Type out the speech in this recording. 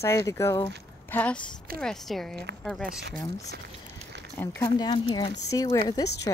Decided to go past the rest area or restrooms and come down here and see where this trail.